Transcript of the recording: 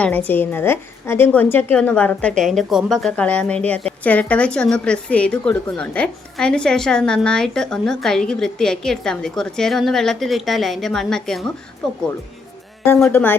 ആണ് ചെയ്യുന്നത്. ആദ്യം കൊഞ്ചൊക്കെ ഒന്ന് വറുത്തട്ടെ, അതിന്റെ കൊമ്പൊക്കെ കളയാൻ വേണ്ടി ചിരട്ട വെച്ച് ഒന്ന് പ്രസ് ചെയ്ത് കൊടുക്കുന്നുണ്ട്. അതിന് ശേഷം അത് നന്നായിട്ട് ഒന്ന് കഴുകി വൃത്തിയാക്കി എടുത്താൽ മതി. കുറച്ച് നേരം ഒന്ന് വെള്ളത്തിലിട്ടാൽ അതിന്റെ മണ്ണൊക്കെ അങ്ങ് പൊക്കോളും. അതങ്ങോട്ട് മാറ്റി.